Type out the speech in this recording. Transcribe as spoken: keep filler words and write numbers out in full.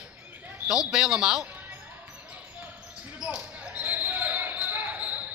Don't bail him out.